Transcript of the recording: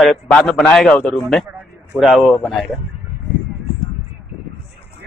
बाद में बनाएगा उधर रूम में पूरा वो बनाएगा।